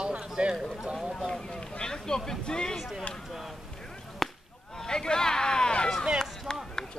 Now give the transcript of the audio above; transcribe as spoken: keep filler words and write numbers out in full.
There, it's all about Hey, let's go fifteen. Hey, good. Dismissed.